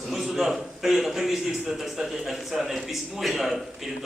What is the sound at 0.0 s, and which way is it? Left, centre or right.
A man's voice, centre.